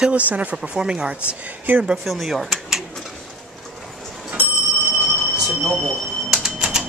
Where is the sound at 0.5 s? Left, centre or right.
Centre.